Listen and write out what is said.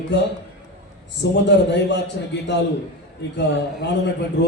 సుమధుర దైవార్చన గీతాలు ఇక రానున్నటువంటి.